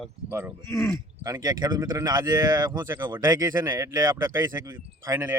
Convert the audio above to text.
બરોબર, કારણ કે ખેડૂત મિત્રને આજે શું છે કે વઢાઈ ગઈ છે ને, એટલે આપણે કહી શકીએ ફાઇનલી.